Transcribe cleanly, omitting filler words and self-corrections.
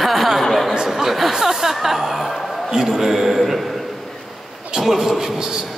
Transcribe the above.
유명을 했었는데 이 노래를 정말 부르고 싶었었어요.